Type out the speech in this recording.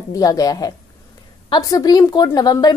दिया गया है। अब सुप्रीम कोर्ट नवंबर।